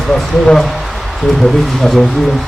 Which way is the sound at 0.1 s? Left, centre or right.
Centre.